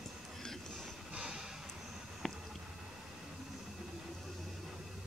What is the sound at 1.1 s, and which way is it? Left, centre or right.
Vehicle, centre.